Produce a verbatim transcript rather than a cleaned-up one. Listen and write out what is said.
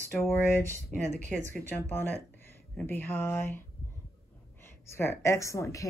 Storage, you know, the kids could jump on it and be high. It's got excellent